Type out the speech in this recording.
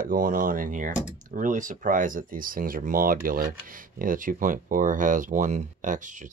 Going on in here. Really surprised that these things are modular. Yeah, the 2.4 has one extra.